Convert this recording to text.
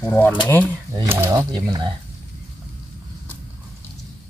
Purone. Iya, piye meneh.